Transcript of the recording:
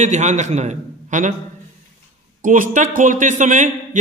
ध्यान रखना है, है ना। कोष्टक खोलते समय।